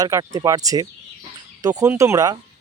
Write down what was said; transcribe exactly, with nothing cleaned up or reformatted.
কাটতে পারছে, তখন তোমরা।